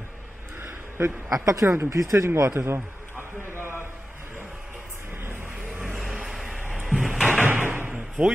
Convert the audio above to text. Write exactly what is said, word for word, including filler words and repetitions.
앞바퀴랑 좀 비슷해진 것 같아서. 거의.